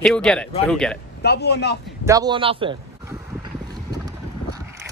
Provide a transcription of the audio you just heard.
He will get it. He'll get it. Double or nothing. Double or nothing.